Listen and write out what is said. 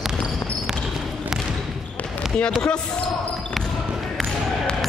インアウトクロス。